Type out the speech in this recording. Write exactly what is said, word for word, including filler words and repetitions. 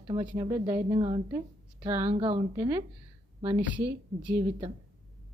కష్టం వచ్చినప్పుడు ధైర్యంగా ఉంటే, స్ట్రాంగ్గా ఉంటేనే మనిషి జీవితం.